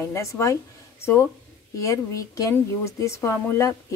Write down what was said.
Minus y. So here we can use this formula.